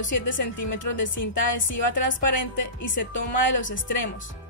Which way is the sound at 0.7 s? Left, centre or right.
Left.